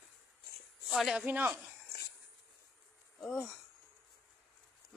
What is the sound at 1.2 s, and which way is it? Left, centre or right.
Speech, right.